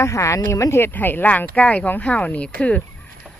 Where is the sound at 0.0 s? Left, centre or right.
Left.